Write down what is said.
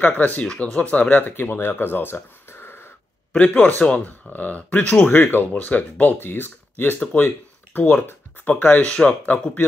Как Россиюшка. Ну, собственно говоря, таким он и оказался. Приперся он, причугыкал, можно сказать, в Балтийск. Есть такой порт в пока еще оккупированном.